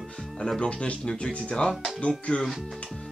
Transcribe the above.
à la Blanche-Neige, Pinocchio, etc. Donc.